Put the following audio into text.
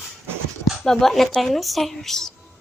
Baba na tayo ng stairs.